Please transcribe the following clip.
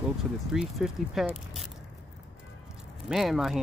Go to the 350 pack. Man, my hand.